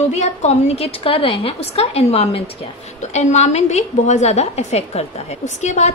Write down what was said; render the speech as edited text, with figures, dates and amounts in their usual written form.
जो भी आप कम्युनिकेट कर रहे हैं उसका एनवायरनमेंट क्या है, तो एनवायरनमेंट भी बहुत ज़्यादा इफेक्ट करता है। उसके बाद।